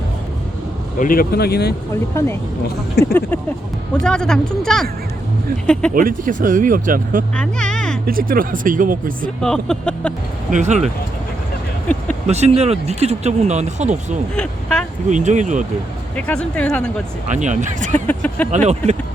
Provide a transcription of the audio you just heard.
Early가 편하긴 해. Early 편해. 어. 오자마자 당 충전. Early 티켓 사는 의미가 없지 않아? 아니야. 일찍 들어가서 이거 먹고 있어. 나 이거 살래. 나 신데렐라 니케 족자봉 나왔는데 하나도 없어. 아? 이거 인정해줘야 돼. 내 가슴 때문에 사는 거지. 아니 아니. 아니 원래.